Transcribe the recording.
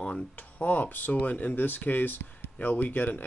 On top. So in this case, we get an